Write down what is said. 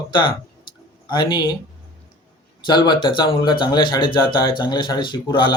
बघता आणि चल बा, त्याचा मुलगा चांगल्या शाळेत जात आहे, चांगल्या शाळेत शिकू राहिला.